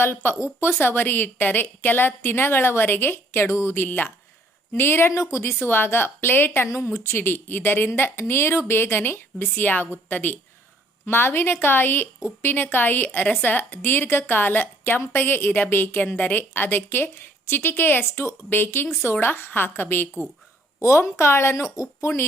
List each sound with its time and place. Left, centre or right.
0.0 s a woman's voice: left
0.3 s a woman's voice: left
3.8 s a woman's voice: left
5.1 s speech: left
5.4 s a woman's voice: left
6.7 s a woman's voice: left
9.9 s a woman's voice: left
18.0 s a woman's voice: left
18.5 s a woman's voice: left
20.7 s a woman's voice: left